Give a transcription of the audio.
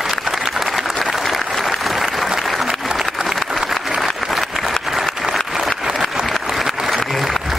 Oke.